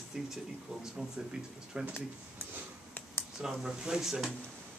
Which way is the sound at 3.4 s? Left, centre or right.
Centre.